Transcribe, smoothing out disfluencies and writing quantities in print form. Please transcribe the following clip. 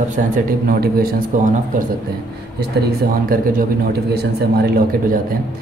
आप sensitive notifications को on off कर सकते हैं। इस तरीके से ऑन करके जो भी नोटिफिकेशन है हमारे लॉकेट हो जाते हैं।